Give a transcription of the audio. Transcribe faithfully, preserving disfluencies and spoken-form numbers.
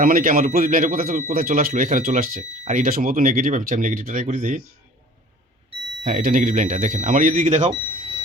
তার মানে কি আমার পজিটিভ লাইনটা কোথায় কোথায় চলে আসলো? এখানে চলে আসছে। আর এটা সম্ভবত নেগেটিভ, আমি চাই নেগেটিভটা ট্রাই করে দিই। হ্যাঁ, এটা নেগেটিভ লাইনটা দেখেন, আমার এদিকে দেখাও।